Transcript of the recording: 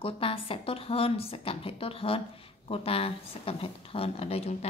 Cô ta sẽ tốt hơn, sẽ cảm thấy tốt hơn. Cô ta sẽ cảm thấy tốt hơn. Ở đây chúng ta.